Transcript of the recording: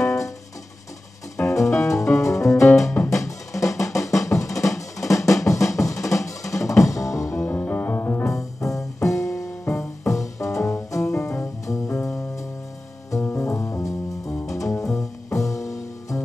(no speech)